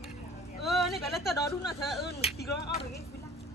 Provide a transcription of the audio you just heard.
န့ၣ်ဘၣ်လၢတၢ်ဒီဒူၣ်နီၢ်ထၢ နတံၤလီၤအီၣ်တဂ့ၤ.